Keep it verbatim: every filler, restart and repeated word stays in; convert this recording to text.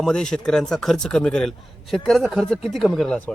मध्ये शेतकऱ्यांचा खर्च कमी करेल. शेतकऱ्याचा खर्च किती कमी करेल असं वाटतं?